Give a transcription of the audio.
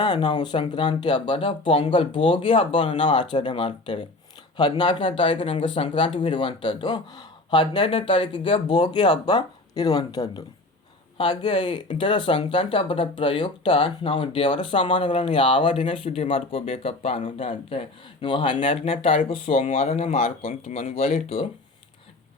ನಾವು ಸಂಕ್ರಾಂತಿ ಹಬ್ಬದ ಪೊಂಗಲ್, ಭೋಗಿ ಹಬ್ಬವನ್ನು ನಾವು ಆಚರಣೆ ಮಾಡ್ತೇವೆ. 14ನೇ ತಾರೀಕು ನಮಗೆ ಸಂಕ್ರಾಂತಿ ಇರುವಂಥದ್ದು, 15ನೇ ತಾರೀಕಿಗೆ ಭೋಗಿ ಹಬ್ಬ ಇರುವಂಥದ್ದು. ಹಾಗೆ ಇದರ ಸಂಕ್ರಾಂತಿ ಹಬ್ಬದ ಪ್ರಯುಕ್ತ ನಾವು ದೇವರ ಸಾಮಾನುಗಳನ್ನು ಯಾವ ದಿನ ಶುದ್ಧಿ ಮಾಡ್ಕೋಬೇಕಪ್ಪ ಅನ್ನೋದಾದರೆ, ನೀವು 12ನೇ ತಾರೀಕು ಸೋಮವಾರನೇ ಮಾಡ್ಕೊಂಡು ತುಂಬಾ ಒಳಿತು.